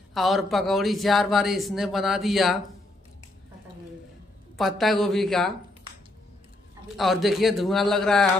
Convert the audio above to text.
और पकौड़ी 4 बार इसने बना दिया पत्ता गोभी का। और देखिए धुआं लग रहा है।